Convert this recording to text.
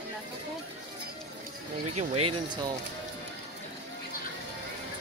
That's okay. Well, we can wait until.